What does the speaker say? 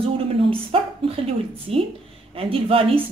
نزولو منهم الصفر ونخليوه للتزيين. عندي ال vanille.